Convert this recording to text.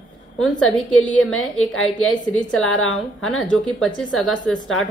उन सभी के लिए मैं एक ITI series चला रहा हूँ, है ना, जो कि 25 अगस्त से स्टार्ट।